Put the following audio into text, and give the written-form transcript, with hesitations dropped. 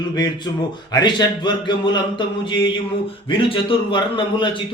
పేర్చుము అరిషడ్వర్గములంతము చేయుము విను చతుర్వర్ణముల.